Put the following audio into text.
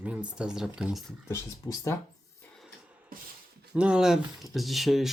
Więc ta zdrapka niestety też jest pusta. No ale z dzisiejszego.